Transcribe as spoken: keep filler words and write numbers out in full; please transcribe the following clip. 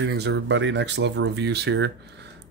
Greetings, everybody. Next Level Reviews here.